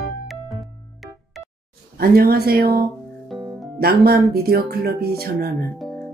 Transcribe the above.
안녕하세요. 낭만 미디어 클럽이 전하는